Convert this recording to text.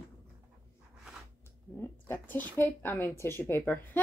It's got tissue paper. I mean, tissue paper.